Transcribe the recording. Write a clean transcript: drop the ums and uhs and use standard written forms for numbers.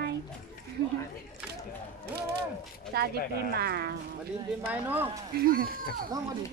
สวัสดีปีใหม่ สวัสดีปีใหม่น้อง น้อง สวัสดี